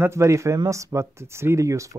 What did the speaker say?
Not very famous, but it's really useful.